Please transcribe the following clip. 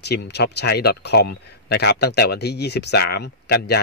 ชิมช็อปใช้ .com นะครับตั้งแต่วันที่ 23 กันยา